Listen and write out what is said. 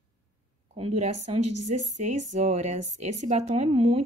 Com duração de 16 horas. Esse batom é muito